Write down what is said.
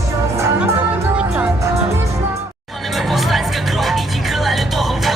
Повстанська кров і тінь крила лютого.